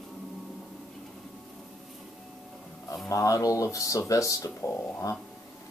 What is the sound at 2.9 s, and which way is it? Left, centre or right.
Speech, left.